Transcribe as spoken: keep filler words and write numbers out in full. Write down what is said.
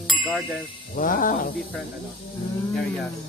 Gardens Wow. on different ano, areas.